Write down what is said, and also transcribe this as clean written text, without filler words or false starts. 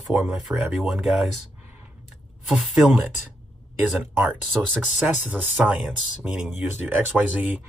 Formula for everyone, guys. Fulfillment is an art. So success is a science, meaning you just do X, Y, Z.